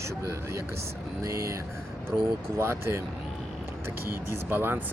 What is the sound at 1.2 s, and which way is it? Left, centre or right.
Speech, right.